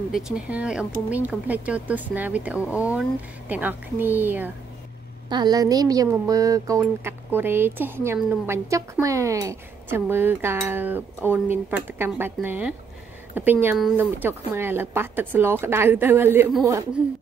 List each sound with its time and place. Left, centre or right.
0.1 s speech: centre